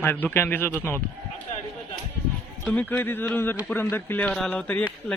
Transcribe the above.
माझ्या दुकान दिसतच नव्हतं. तुम्ही कधी जर का पुरंदर किल्ल्यावर आला तर एक.